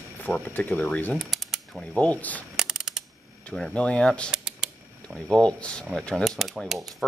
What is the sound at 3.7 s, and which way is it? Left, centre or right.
Speech, centre.